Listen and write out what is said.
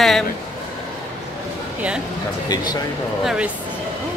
Yeah. Is that the quayside or? There is. Oh.